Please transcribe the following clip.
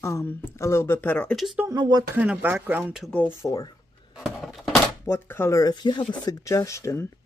a little bit better. I just don't know what kind of background to go for. What color. If you have a suggestion.